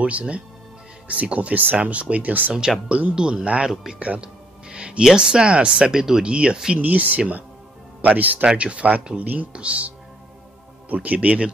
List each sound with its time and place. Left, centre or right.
0.0 s speech: right
2.5 s speech: centre
4.0 s music: right
5.0 s speech: centre
6.2 s speech: centre
6.8 s speech: right
8.5 s speech: right